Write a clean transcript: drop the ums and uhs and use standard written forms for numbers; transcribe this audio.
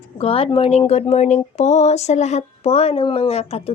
Good morning, good morning po sa lahat po ng mga.